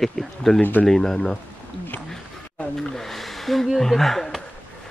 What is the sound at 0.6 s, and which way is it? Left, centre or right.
Speech, left.